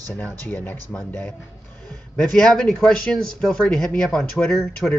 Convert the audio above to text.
Sent out to you next Monday. But if you have any questions, feel free to hit me up on Twitter,